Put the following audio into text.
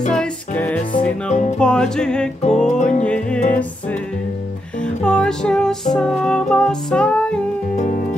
Esquece, não pode reconhecer. Hoje o samba saiu.